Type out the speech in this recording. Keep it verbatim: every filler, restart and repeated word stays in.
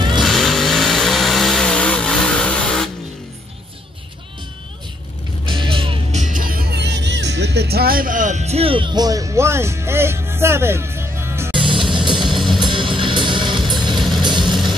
With the time of two point one eight seven.